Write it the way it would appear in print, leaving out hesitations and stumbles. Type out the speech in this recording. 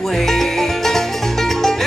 Way.